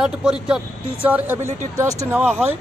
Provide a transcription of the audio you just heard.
পরীক্ষা teacher ability test নেওয়া হয়।